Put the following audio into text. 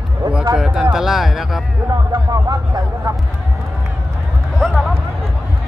กลัวเกิดอันตรายนะครับ พี่น้องยังมาวางใจนะครับ คนละลำ